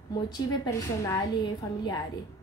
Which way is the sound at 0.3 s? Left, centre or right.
Centre.